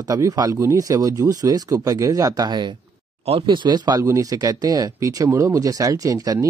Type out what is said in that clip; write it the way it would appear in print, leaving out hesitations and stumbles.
तभी फाल्गुनी से वो जूस सुरेश के ऊपर गिर जाता है और फिर सुरेश फाल्गुनी से कहते हैं पीछे मुड़ो, मुझे शर्ट चेंज करनी।